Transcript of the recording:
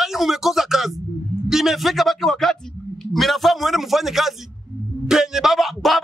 Umekosa kazi, imefika baki wakati mnafaa muende mfanye kazi penye baba.